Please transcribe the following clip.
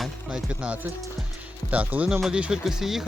Навіть 15. Так, коли на малій швидкості їхати,